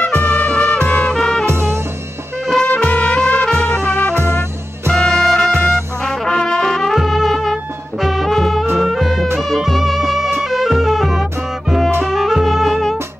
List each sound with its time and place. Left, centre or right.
0.0 s music: left
1.1 s music: centre
1.4 s music: right
2.6 s music: left
4.9 s music: centre
6.0 s brass instrument: centre
8.0 s music: centre